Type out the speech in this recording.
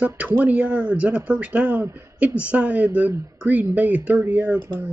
Up 20 yards and a first down inside the Green Bay 30-yard line.